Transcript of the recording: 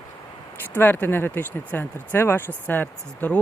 Четвертий енергетичний центр – це ваше серце, здоров'я.